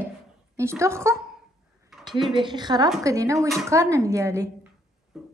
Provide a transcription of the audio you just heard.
اینج توخ کو. TV بیخی خراب کدی نه، ویش کار نمیدی آلی.